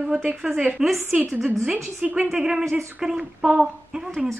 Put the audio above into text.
vou ter que fazer. Necessito de 250 gramas de açúcar em pó. Eu não tenho açúcar.